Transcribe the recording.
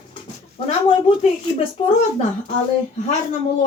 Вона може бути і безпородна, але гарна молода.